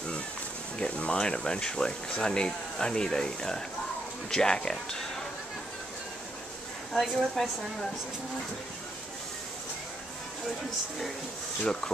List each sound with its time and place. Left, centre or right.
0.7 s speech: left
7.4 s speech: centre
11.6 s speech: centre